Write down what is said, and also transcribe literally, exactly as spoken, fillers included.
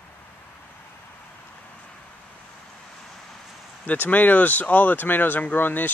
The tomatoes, all the tomatoes I'm growing this